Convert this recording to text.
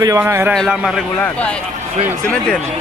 Ellos van a agarrar el arma regular. ¿Sí me entiendes?